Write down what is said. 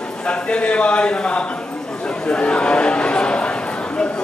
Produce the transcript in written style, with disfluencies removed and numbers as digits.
ಸತ್ಯದೇವಾಯ ನಮಃ.